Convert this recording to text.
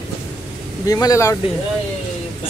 विमल allowed नहीं है।